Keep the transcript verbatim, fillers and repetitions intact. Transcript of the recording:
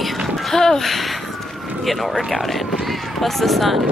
Oh, I'm getting a workout in. Plus the sun.